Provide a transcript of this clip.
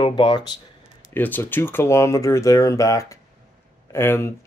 Box. It's a 2 kilometer there and back, and